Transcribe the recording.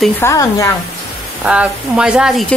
Tính khá là nhàng. Ngoài ra thì trên.